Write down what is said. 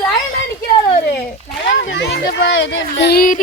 லைனா நிக்கிறாரு அவரு. எதுவும் இல்ல.